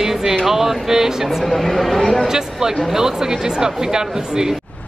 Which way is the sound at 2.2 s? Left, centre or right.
Centre.